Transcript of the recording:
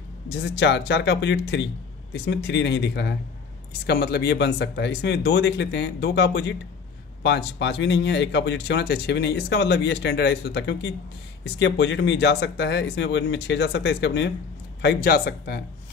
जैसे 4, 4 का अपोजिट 3, तो इसमें 3 नहीं दिख रहा है, इसका मतलब ये बन सकता है। इसमें 2 देख लेते हैं, 2 का अपोजिट 5, 5 भी नहीं है, 1 का अपोजिट 6 होना चाहिए, 6 भी नहीं, इसका मतलब ये स्टैंडर्डाइज होता है क्योंकि इसके अपोजिट में जा सकता है, इसमें अपोजिट में 6 जा सकता है, इसके अपोजिट में 5 जा सकता है।